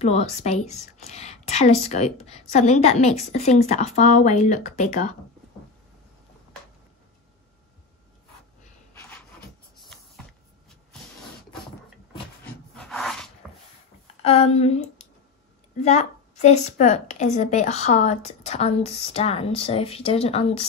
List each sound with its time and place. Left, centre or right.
0.0 s a woman's voice: left
12.7 s a sound: centre
14.2 s a woman's voice: centre